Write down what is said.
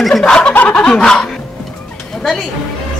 Madali.